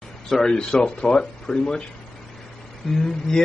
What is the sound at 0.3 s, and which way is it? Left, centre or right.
A man's voice, centre.